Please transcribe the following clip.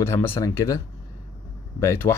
مثلا كده بقت.